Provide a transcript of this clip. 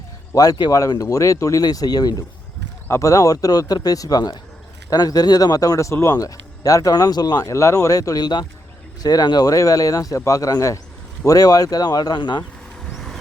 வாழ்க்கை வாழ வேண்டும். ஒரே தொழிலை செய்ய வேண்டும். அப்போ தான் ஒருத்தர் ஒருத்தர் பேசிப்பாங்க. தனக்கு தெரிஞ்சதை மற்றவங்ககிட்ட சொல்லுவாங்க. யார்கிட்ட வேணாலும் சொல்லலாம். எல்லாரும் ஒரே தொழில் தான் செய்கிறாங்க, ஒரே வேலையை தான் பார்க்குறாங்க, ஒரே வாழ்க்கை தான் வாழ்கிறாங்கன்னா.